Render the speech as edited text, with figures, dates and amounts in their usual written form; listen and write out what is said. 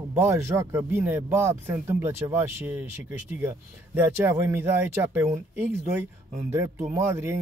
Ba joacă bine, ba se întâmplă ceva și câștigă. De aceea voi miza aici pe un X2 în dreptul madrilenilor.